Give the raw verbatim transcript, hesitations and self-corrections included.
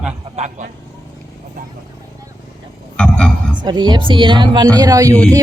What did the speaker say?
ครับครับ สวัสดี เอฟ ซี นะวันนี้เราอยู่ที่